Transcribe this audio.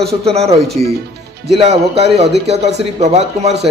ସୂଚନା ରହିଛି। ଜିଲ୍ଲା ଅବକାରୀ ଅଧୀକ୍ଷକ ଶ୍ରୀ ପ୍ରଭାତ କୁମାର।